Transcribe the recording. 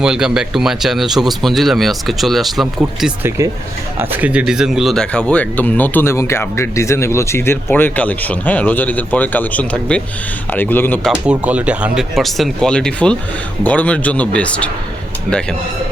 Welcome back to my channel Sabuj Manzil. আমি আজকে চলে আসলাম কুর্তিস থেকে। আজকে যে ডিজাইনগুলো দেখাবো একদম নতুন এবং কি আপডেট ডিজাইন। এগুলো হচ্ছে ঈদের পরের কালেকশন, হ্যাঁ, রোজার ঈদের পরের কালেকশন থাকবে। আর এগুলো কিন্তু কাপড় কোয়ালিটি 100% কোয়ালিটিফুল, গরমের জন্য বেস্ট। দেখেন।